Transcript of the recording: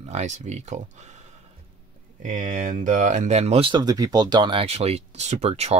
ICE vehicle. And then most of the people don't actually supercharge.